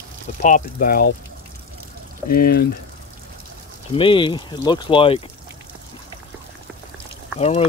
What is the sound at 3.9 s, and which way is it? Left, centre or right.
Speech, centre.